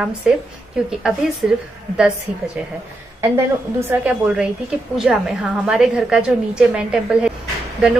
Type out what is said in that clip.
से, क्योंकि अभी सिर्फ 10 ही बजे है। एंड then दूसरा क्या बोल रही थी कि पूजा में, हाँ हमारे घर का जो नीचे मेन टेम्पल है गन्नू।